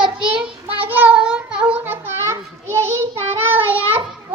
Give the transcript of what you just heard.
मागे वळून पाहू नका, येईल तारावयास.